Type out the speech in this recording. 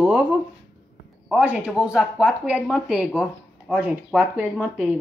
Ovo. Ó, gente, eu vou usar 4 colheres de manteiga, ó. Ó, gente, 4 colheres de manteiga.